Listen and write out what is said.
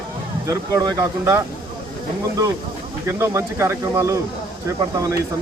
జరుపుకోవడమే కాకుండా మున్ముందు ఇంకెన్నో మంచి కార్యక్రమాలు చేపడతామని ఈ.